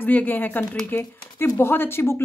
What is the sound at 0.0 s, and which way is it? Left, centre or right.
Speech, left.